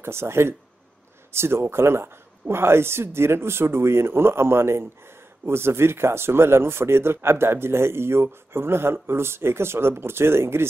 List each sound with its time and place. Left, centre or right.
0.0 s speech: right